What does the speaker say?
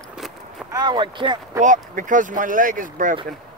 Ow, I can't walk because my leg is broken.